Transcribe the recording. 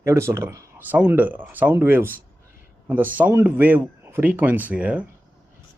எப்படி சொல்கிறது, sound waves, அந்த சவுண்ட் வேவ் ஃப்ரீக்குவென்சியை.